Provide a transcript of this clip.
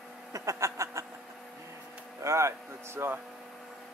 All right, let's.